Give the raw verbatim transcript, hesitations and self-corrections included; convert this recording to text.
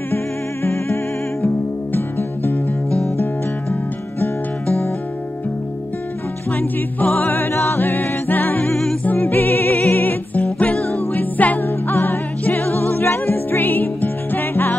For twenty-four dollars and some beads, will we sell our children's dreams? They have.